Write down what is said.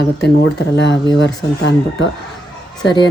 ಆಗುತ್ತೆ, ನೋಡ್ತಾರಲ್ಲ ವ್ಯೂವರ್ಸ್ ಅಂತ ಅಂದ್ಬಿಟ್ಟು. ಸರಿ.